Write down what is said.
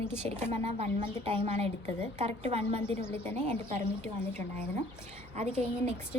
എനിക്ക് ശരിക്കും പറഞ്ഞാൽ 1 മന്ത് ടൈമാണ് എടുത്തത്. കറക്റ്റ് 1 മന്തിനുള്ളിൽ തന്നെ എന്റെ പെർമിറ്റ് വന്നിട്ടുണ്ടായിരുന്നു. അത് കഴിഞ്ഞ് നെക്സ്റ്റ്.